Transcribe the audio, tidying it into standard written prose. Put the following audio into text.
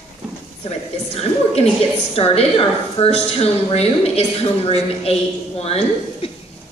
So at this time, we're going to get started. Our first homeroom is homeroom 8-1.